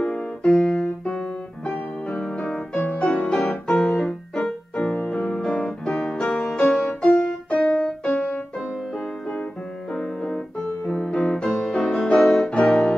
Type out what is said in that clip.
(no speech)